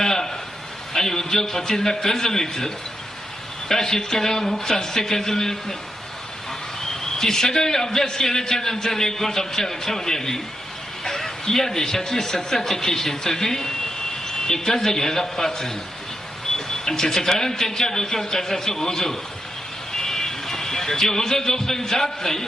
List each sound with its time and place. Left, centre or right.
0.0 s a sound: centre
0.9 s a man's voice: centre
6.9 s a man's voice: centre